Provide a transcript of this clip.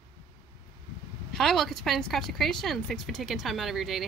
Hi, welcome to Penny's Crafty Creations. Thanks for taking time out of your day to